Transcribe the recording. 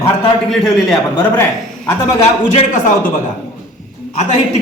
भारतावर टिकली ठेवलेली आहे आपण, बरोबर आहे. आता बघा उजेड कसा होतो बघा. आता ही.